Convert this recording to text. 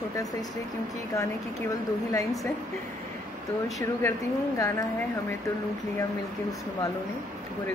छोटा सा इसलिए क्योंकि गाने की केवल दो ही लाइन्स हैं। तो शुरू करती हूँ। गाना है हमें तो लूट लिया मिलके हुस्न वालों ने, गोरे।